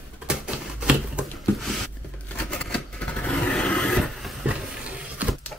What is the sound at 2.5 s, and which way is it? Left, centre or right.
Vehicle, centre.